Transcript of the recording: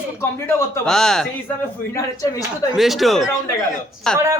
কমপ্লিটও করতে পারে। হ্যাঁ। সেই হিসাবে উইনার হচ্ছে মিষ্টু, তাই মিষ্টু। রাউন্ডে গেল। আমার।